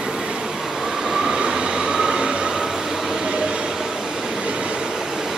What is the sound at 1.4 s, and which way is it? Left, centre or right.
Train, right.